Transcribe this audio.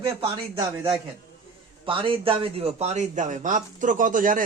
পানির দামে দেখেন, পানির দামে দিব, পানির দামে মাত্র কত জানেন?